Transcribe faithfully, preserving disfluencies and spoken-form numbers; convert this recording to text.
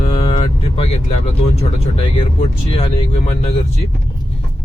ट्रिपा घेतल्या आपल्या दोन छोट्या छोट्या, एक एअरपोर्टची आणि एक विमाननगरची.